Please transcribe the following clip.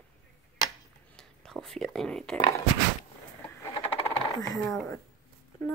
Whole feeling right there. I have.